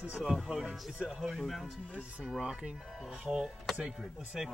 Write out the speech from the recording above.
Is it a holy mountain? Is this thing rocking? Sacred.